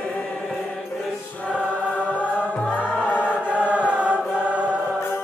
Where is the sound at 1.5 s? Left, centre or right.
Centre.